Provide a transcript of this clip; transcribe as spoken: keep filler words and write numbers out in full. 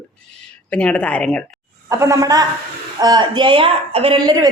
അപ്പം ഞങ്ങളുടെ താരങ്ങൾ. അപ്പം നമ്മുടെ ആ, ജയ, ഇവരെല്ലാവരും.